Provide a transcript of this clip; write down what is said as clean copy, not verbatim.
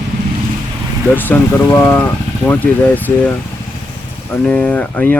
દર્શન કરવા પહોંચી જાય છે અને અહીંયા.